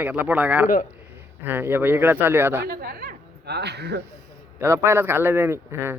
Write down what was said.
घेतला पुढाकार. हा, या बाई इकडे चालू आहे आता. त्याचा पहिलाच खाल्लाय त्यांनी. हा.